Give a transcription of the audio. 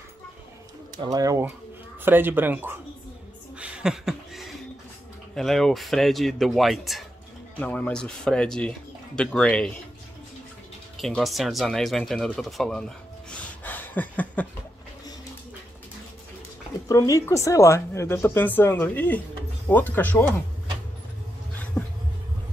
Ela é o Fred branco. Ela é o Fred the White. Não é mais o Fred the Grey. Quem gosta de Senhor dos Anéis vai entender do que eu tô falando. E pro Mico, sei lá, ele deve estar pensando, ih, outro cachorro?